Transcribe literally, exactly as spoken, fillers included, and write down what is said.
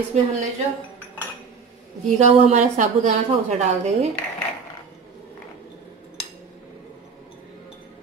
इसमें हमने जो भीगा हुआ हमारा साबूदाना था उसे डाल देंगे।